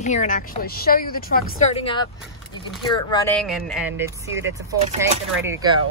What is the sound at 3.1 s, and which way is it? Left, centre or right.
Speech, centre.